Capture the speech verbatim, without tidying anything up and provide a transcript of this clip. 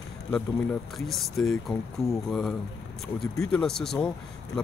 La dominatrice des concours euh, au début de la saison. Elle a